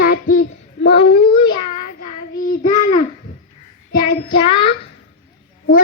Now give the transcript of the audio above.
महू या गावी झाला. त्यांच्या.